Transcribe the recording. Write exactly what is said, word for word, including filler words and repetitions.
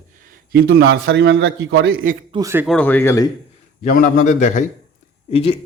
কিন্তু নার্সারিম্যানরা কি করে, একটু শেকড় হয়ে গেলেই, যেমন আপনাদের দেখাই, এই যে।